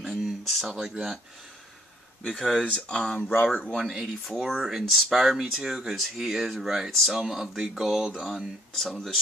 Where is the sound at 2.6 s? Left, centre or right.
Centre.